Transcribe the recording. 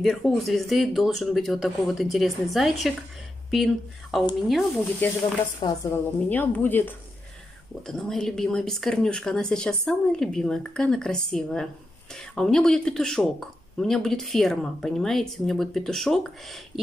Вверху у звезды должен быть вот такой вот интересный зайчик, пин. А у меня будет, я же вам рассказывала, у меня будет... Вот она, моя любимая бескорнюшка. Она сейчас самая любимая. Какая она красивая. А у меня будет петушок. У меня будет ферма, понимаете? У меня будет петушок.